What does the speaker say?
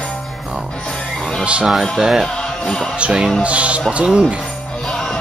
Oh, on the side there, we've got Trainspotting.